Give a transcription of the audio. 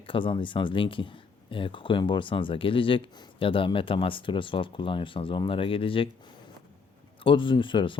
Kazandıysanız linki KuCoin borsanıza gelecek. Ya da MetaMask, Trust Wallet kullanıyorsanız onlara gelecek. 30 gün sonra.